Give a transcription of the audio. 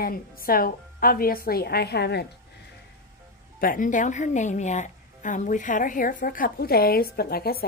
And so obviously I haven't buttoned down her name yet. We've had her here for a couple days, but like I said,